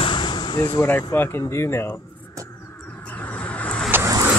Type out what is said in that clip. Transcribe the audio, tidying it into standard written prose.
This is what I fucking do now.